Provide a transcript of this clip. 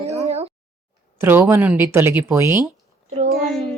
త్రోవ నుండి తొలగిపోయి. త్రోవ.